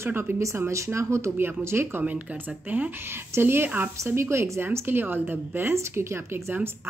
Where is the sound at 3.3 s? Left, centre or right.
Right.